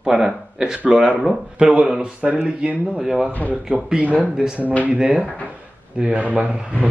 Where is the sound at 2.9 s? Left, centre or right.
Centre.